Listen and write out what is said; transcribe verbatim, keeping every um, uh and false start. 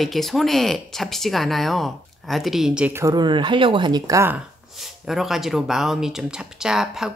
이렇게 손에 잡히지가 않아요. 아들이 이제 결혼을 하려고 하니까 여러 가지로 마음이 좀 착잡하고.